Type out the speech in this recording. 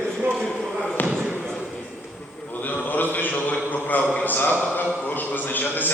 Володимир Орестович говорить про правки в запитах. Прошу визначатися.